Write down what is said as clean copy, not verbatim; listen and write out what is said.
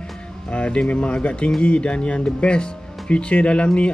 Dia memang agak tinggi. Dan yang the best feature dalam ni.